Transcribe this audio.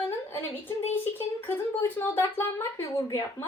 Önemi iklim değişikliğinin kadın boyutuna odaklanmak ve vurgu yapmak.